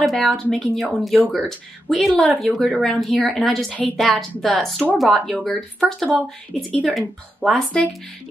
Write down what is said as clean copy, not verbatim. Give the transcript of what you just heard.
About making your own yogurt. We eat a lot of yogurt around here, and I just hate that the store-bought yogurt, first of all, it's either in plastic.